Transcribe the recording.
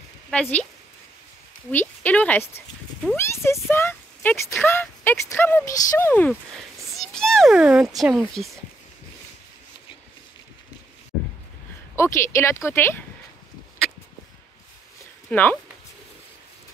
Vas-y. Oui, et le reste. Oui, c'est ça. Extra, extra mon bichon. Si bien. Tiens, mon fils. Ok, et l'autre côté? Non.